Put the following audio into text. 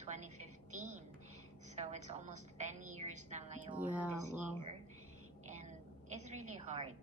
2015. So it's almost 10 years na ngayon this year. And it's really hard.